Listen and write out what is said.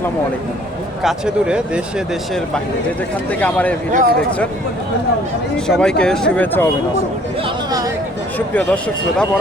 আসসালামু আলাইকুম। কাছে দূরে, দেশে দেশের বাইরে যে যেখান থেকে আমার এই ভিডিওটি দেখছেন সবাইকে শুভেচ্ছা অভিনন্দন। সুপ্রিয় দর্শক শ্রোতা,